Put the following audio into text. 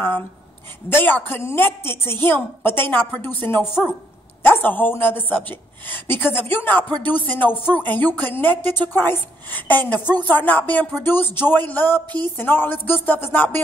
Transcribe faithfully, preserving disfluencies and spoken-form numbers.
They are connected to him, but they not producing no fruit. That's a whole nother subject. Because if you're not producing no fruit and you connected to Christ and the fruits are not being produced, joy, love, peace, and all this good stuff is not being